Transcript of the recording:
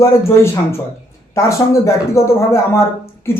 জয়ী সাংসদ, তার সঙ্গে ব্যক্তিগতভাবে আমার কিছু।